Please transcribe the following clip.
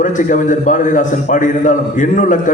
புரட்சி கவிஞர் பாரதிதாசன் பாடியிருந்தாலும் என்னுள்ள.